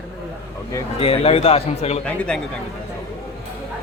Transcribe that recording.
Okay. എല്ലാവിധ ആശംസകളും. Thank you, thank you, thank you.